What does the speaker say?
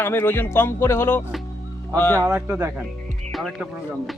আমের ওজন কম করে হলো। আপনি আর একটা দেখান, আর একটা প্রোগ্রাম।